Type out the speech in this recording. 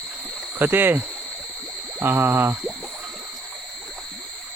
खते. हा हा हा.